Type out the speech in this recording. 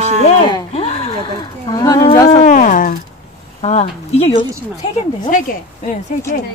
네. 이거는 6개. 아, 이게 세 개인데요? 세 개. 네, 세 개.